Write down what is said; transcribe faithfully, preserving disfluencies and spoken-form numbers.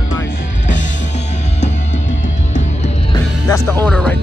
Nice. That's the owner right